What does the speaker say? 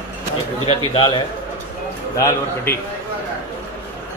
ये गुजराती दाल है, दाल और कढ़ी।